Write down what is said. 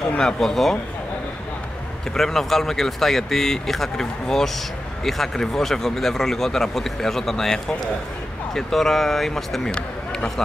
Πούμε από εδώ και πρέπει να βγάλουμε και λεφτά, γιατί είχα ακριβώς 70 ευρώ λιγότερα από ό,τι χρειαζόταν να έχω και τώρα είμαστε μείον. Αυτά.